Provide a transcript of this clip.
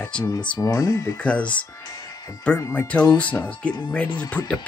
This morning because I burnt my toast and I was getting ready to put the